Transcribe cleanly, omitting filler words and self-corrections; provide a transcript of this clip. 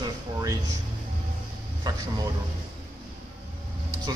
For each traction motor. So.